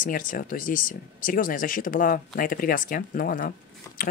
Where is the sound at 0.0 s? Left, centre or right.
Left.